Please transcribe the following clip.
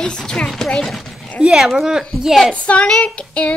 Racetrack right up there. Yeah, we're gonna. Yeah. But Sonic and